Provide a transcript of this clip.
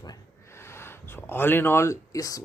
So all in all इस